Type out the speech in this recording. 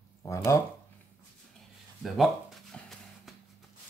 Voilà، دابا.